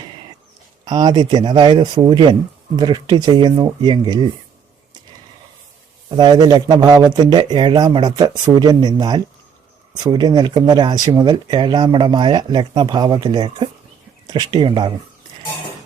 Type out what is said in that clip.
ആദിത്യൻ, അതായത് സൂര്യൻ ദൃഷ്ടി ചെയ്യുന്നു എങ്കിൽ, അതായത് ലഗ്നഭാവത്തിന്റെ ഏഴാമിടത്ത് സൂര്യൻ നിന്നാൽ സൂര്യൻ നിൽക്കുന്ന രാശി മുതൽ ഏഴാമിടമായ ലഗ്നഭാവത്തിലേക്ക് ദൃഷ്ടിയുണ്ടാകും.